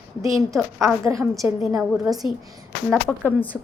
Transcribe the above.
దీంతో ఆగ్రహం చెందిన ఊర్వశి నపుంసకత్వం.